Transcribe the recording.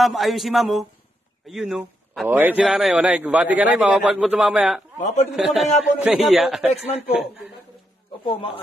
Ayun si ma'am, oh. Ayun, oh. Oh, si nanay, oh, nay, bati ka na, mapapanood mo ito mamaya. Mapapanood ko mamaya nga po. Nahiya. Text man po. Opo,.